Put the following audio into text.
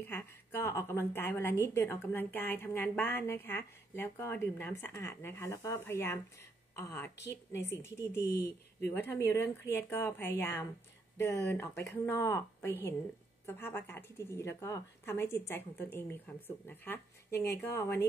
คะก็ออกกำลังกายวันละนิดเดินออกกำลังกายทำงานบ้านนะคะแล้วก็ดื่มน้ำสะอาดนะคะแล้วก็พยายาม คิดในสิ่งที่ดีๆหรือว่าถ้ามีเรื่องเครียดก็พยายามเดินออกไปข้างนอกไปเห็นสภาพอากาศที่ดีๆแล้วก็ทำให้จิตใจของตนเองมีความสุขนะคะยังไงก็วันนี้